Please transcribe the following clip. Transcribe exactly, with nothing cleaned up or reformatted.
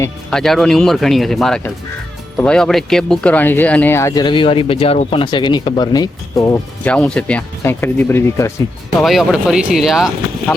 આ ઝાડવાની ઉંમર ઘણી હશે મારા ખ્યાલથી. તો ભાઈ, આપણે કેબ બુક કરવાની છે અને આજે રવિવારી બજાર ઓપન હશે કે નહીં ખબર નહીં, તો જવું છે ત્યાં, કંઈ ખરીદી બરીદી કરશે. તો ભાઈ, આપણે ફરીથી રહ્યા.